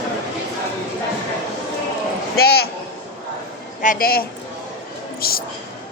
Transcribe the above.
De. Dade. Psst.